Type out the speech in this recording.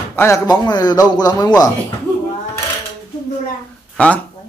Ai à, cái bóng này đâu cô giáo mới mua à? Của Trung đô la. Hả?